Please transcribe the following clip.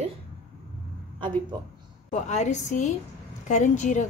அவிப்போம். இப்போ அரிசி, கருஞ்சீரகம்.